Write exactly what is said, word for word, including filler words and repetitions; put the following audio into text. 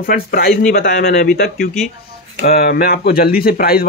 Friends price नहीं बताया मैंने अभी तक, क्योंकि आ, मैं आपको जल्दी से प्राइस।